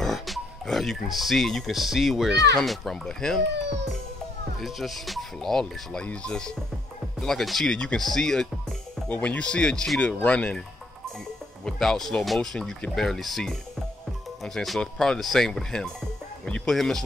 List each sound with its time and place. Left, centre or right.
0.0 s speech: centre
4.6 s speech: centre
9.1 s speech: left
11.6 s speech: centre
16.4 s music: centre
16.7 s speech: centre